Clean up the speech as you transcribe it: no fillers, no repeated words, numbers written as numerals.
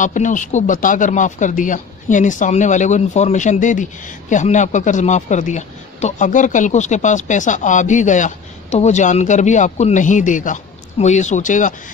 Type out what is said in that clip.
आपने उसको बताकर माफ़ कर दिया, यानी सामने वाले को इन्फॉर्मेशन दे दी कि हमने आपका कर्ज़ माफ़ कर दिया, तो अगर कल को उसके पास पैसा आ भी गया तो वो जानकर भी आपको नहीं देगा। वो ये सोचेगा।